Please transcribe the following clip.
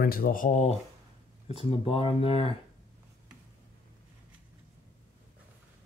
Into the hole. It's in the bottom there.